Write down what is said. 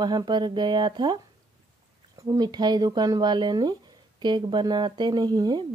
वहाँ पर गया था। वो मिठाई दुकान वाले ने केक बनाते नहीं है।